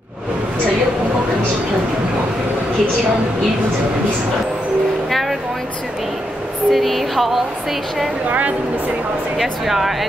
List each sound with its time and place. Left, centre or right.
6.7 s speech: centre
8.3 s a woman's voice: right
9.4 s speech: centre